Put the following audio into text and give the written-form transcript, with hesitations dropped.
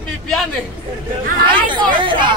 Mi piane. Ay, no.